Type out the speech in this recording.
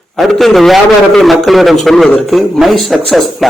அடுத்து இந்த வியாபாரத்தை மக்களிடம் சொல்வதற்கு my success plan.